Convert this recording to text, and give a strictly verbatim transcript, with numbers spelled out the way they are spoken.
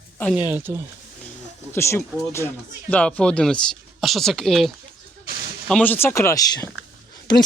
А ні, то. То ще. По одинадцять. Да, по одинадцять. А що це? Е... А може, це краще? В принципі,